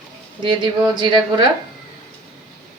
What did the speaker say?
দিয়ে দিব জিরা গুঁড়া।